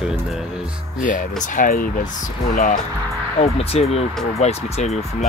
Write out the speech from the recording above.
In there. There's hay, there's all our old material or waste material from